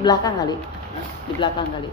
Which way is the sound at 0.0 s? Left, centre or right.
Centre.